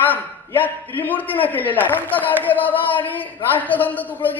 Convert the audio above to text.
काम या त्रिमूर्तीनं केलेलं आहे. संत गाडगे बाबा आणि राष्ट्रसंत तुकडोजी.